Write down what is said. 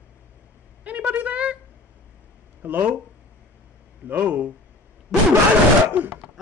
Anybody there? Hello? Hello?